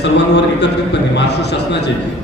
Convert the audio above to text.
सर्वांवर एकत्रितपणे महाराष्ट्र शासनाचे.